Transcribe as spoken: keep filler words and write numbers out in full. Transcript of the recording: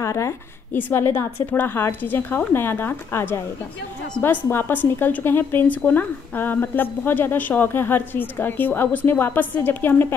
आ रहा है, इस वाले दांत से थोड़ा हार्ड चीज़ें खाओ, नया दांत आ जाएगा। बस वापस निकल चुके हैं। प्रिंस को ना आ, मतलब बहुत ज़्यादा शौक़ है हर चीज़ का कि अब उसने वापस से, जबकि हमने।